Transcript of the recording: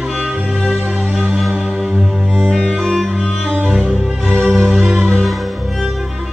(no speech)